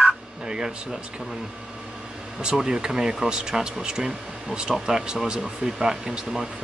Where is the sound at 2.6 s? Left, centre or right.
Centre.